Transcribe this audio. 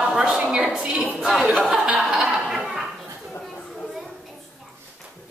Brushing your teeth too.